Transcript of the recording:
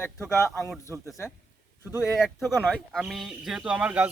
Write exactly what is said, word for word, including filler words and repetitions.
এক থোকা আঙুর ঝুলতেছে। শুধু এই এক থোকা নয়, আমি যেহেতু আমার গাছ।